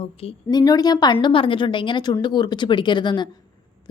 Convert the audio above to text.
നിന്നോട് ഞാൻ പണ്ടും പറഞ്ഞിട്ടുണ്ട് ഇങ്ങനെ ചുണ്ട് കൂർപ്പിച്ച് പിടിക്കരുതെന്ന്.